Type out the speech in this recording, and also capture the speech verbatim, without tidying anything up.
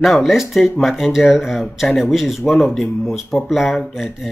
Now let's take Mark Angel uh, channel, which is one of the most popular uh,